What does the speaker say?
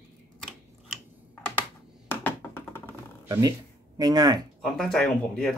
แบบนี้ง่ายๆ ความตั้งใจของผมที่จะ